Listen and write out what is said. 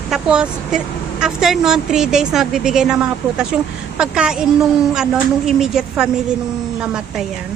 Tapos, after nun, 3 days na magbibigay ng mga prutas. Yung pagkain nung immediate family nung namatayan.